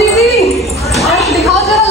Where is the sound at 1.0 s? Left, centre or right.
Left.